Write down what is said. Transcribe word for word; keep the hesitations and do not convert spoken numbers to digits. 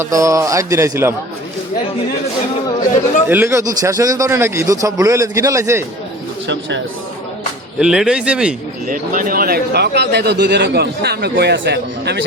তো একদিন আইছিলাম। এর লেগে দুধ শেষ হয়ে গেছে তো নাকি? দুধ সব ভুলে গেলে কিনা লাইছে? সব শেষ। লেট হয়েছে বি। লেট মানে অনেক, সকাল তাই তো দুধ এরকম। আমরা কই আছে আমি।